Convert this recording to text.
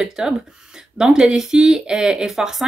Octobre. Donc, le défi est fort simple.